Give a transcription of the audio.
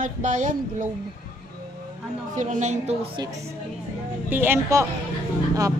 Smart Bayan, Globe. Ano? 0926. PM po. Apo.